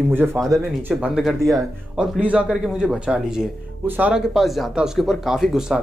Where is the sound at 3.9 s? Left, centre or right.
Right.